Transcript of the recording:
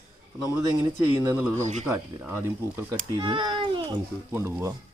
അപ്പോൾ നമ്മളിത് എങ്ങനെ ചെയ്യുന്നതെന്നുള്ളത് നമുക്ക് കാട്ടിത്തരാം. ആദ്യം പൂക്കൾ കട്ട് ചെയ്ത് നമുക്ക് കൊണ്ടുപോകാം.